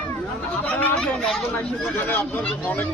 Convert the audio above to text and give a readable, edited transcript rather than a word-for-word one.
আপনার অনেক।